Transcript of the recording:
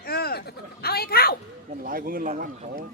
เออ เอาไอ้เข้า มันหลายกว่าเงินรางวัลเขา